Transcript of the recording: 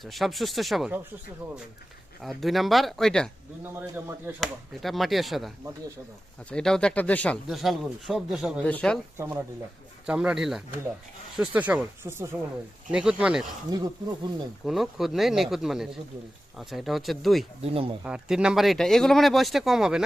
সব সুস্থ সবল। সব সুস্থ সবল ভাই। আর দুই নাম্বার ওইটা? দুই নম্বর এটা মাটিয়া সাদা। এটা মাটিয়া সাদা। মাটিয়া সাদা। আচ্ছা, এটাও তো একটা দেশাল। দেশাল গরু, সব দেশাল ভাই। দেশাল। চামড়া ঢিলা। চামড়া ঢিলা। ঢিলা। সুস্থ সবল। সুস্থ সবল ভাই। নিখুঁত মানের। নিখুঁত, কোনো খুন নেই। কোনো খুদ নেই, নিখুঁত মানের। নিখুঁত গরু। আচ্ছা, এটা হচ্ছে দুই। দুই নম্বর। আর তিন নাম্বার এটা। এগুলো মানে বয়সটা কম হবে না?